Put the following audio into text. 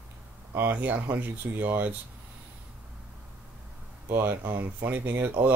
He had 102 yards. But funny thing is, oh,